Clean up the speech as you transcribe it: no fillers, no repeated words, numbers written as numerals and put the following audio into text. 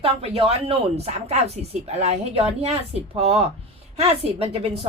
ต้องไปย้อนนู่น39 40อะไรให้ย้อนที่50พอ50มันจะเป็น